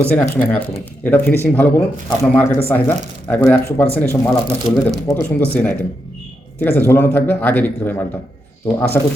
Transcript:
Chain একসঙ্গে hanger করুন, এটা ফিনিশিং ভালো করুন, আপনার মার্কেটের চাহিদা একবারে 100% এসব মাল আপনার চলবে। দেখুন কত সুন্দর চেন আইটেম, ঠিক আছে, ঝোলানো থাকবে, আগে বিক্রি হয় মালটা। তো আশা করছি।